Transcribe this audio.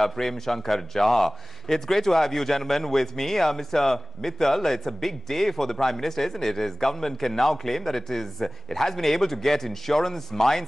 Prem Shankar Jha. It's great to have you gentlemen with me. Mr. Mittal, it's a big day for the Prime Minister, isn't it? His government can now claim that it has been able to get insurance, mines